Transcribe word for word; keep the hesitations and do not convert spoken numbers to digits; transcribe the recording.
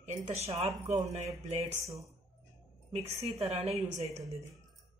ఎంత షార్ప్గా ఉన్నాయో బ్లేడ్స్, మిక్సీ తరానే యూజ్ అవుతుంది ఇది.